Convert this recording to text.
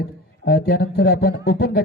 त्यानंतर आपण ओपन.